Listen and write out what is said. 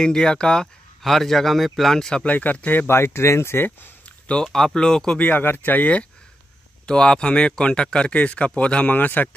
India का हर जगह में प्लांट सप्लाई करते हैं बाई ट्रेन से। तो आप लोगों को भी अगर चाहिए तो आप हमें कांटेक्ट करके इसका पौधा मंगा सकते।